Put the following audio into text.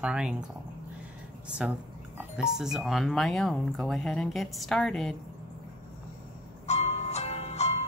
Triangle. So this is on my own. Go ahead and get started.